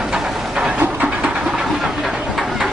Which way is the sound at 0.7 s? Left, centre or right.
Right.